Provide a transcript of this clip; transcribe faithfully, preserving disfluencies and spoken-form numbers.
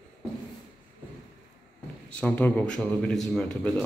Sanitar qovşağı birinci mərtəbədə.